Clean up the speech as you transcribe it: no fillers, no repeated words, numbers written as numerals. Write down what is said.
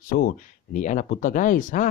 So, niya na punta guys ha.